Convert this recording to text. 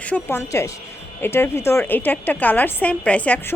150। এটার ভিতর এটা একটা colour, same price. 100।